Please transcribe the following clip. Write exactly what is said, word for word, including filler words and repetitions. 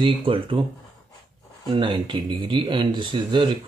Equal to ninety degree, and this is the.